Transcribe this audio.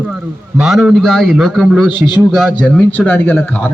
మానవునిగా ఈ లోకంలో శిశువుగా జన్మించడానికి గల కారణం.